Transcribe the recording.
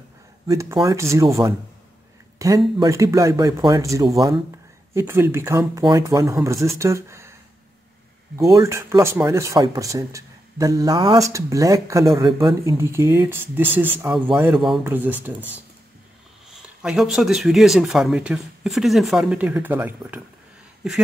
with 0.01. 10 multiplied by 0.01, it will become 0.1 ohm resistor, gold plus minus 5%. The last black color ribbon indicates this is a wire wound resistance. I hope so this video is informative. If it is informative, hit the like button. If you